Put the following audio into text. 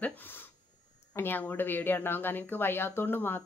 ഇനി അങ്ങോട്ട് വീഡിയോ ഉണ്ടാവും. കാരണം എനിക്ക് വയ്യാത്തതുകൊണ്ട് മാത്രം.